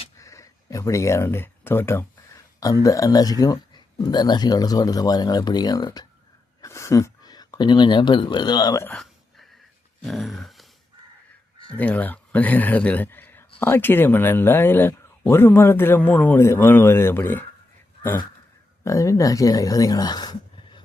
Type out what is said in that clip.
எப்படி கேரண்டு தோட்டம். அந்த அன்னாசிக்கும் இந்த அன்னாசிக்கோட தோட்டத்தை பாருங்கள் எப்படி கேரண்டு. கொஞ்சம் கொஞ்சம் பெருது பெருது வர பார்த்தீங்களா? ஒரே நேரத்தில் ஆச்சரியம் என்னன்னா, இதில் ஒரு மரத்தில் மூணு மூணு மூணு வருது எப்படி. அது என்ன ஆச்சரியம் பார்த்தீங்களா?